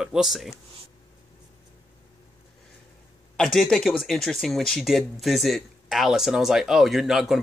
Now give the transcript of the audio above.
But we'll see. I did think it was interesting when she did visit Alice, and I was like, oh, you're not going to